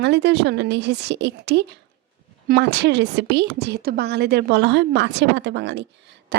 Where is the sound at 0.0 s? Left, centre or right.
Right.